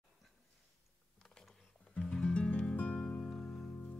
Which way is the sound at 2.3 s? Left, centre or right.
Centre.